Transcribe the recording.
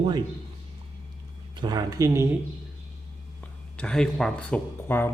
ด้วย สถานที่นี้ จะให้ความสุขความ